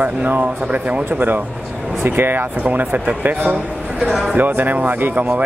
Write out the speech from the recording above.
No se aprecia mucho, pero sí que hace como un efecto espejo. Luego tenemos aquí, como